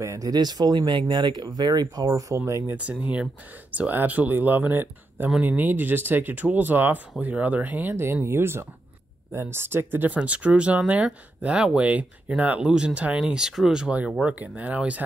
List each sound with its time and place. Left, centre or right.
0.0 s speech: right
0.3 s speech: right
2.7 s speech: centre